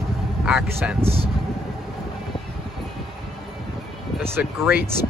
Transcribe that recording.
Accents. This is a great